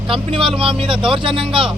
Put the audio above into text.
Company వాళ్ళు మా మీద దౌర్జన్యంగా.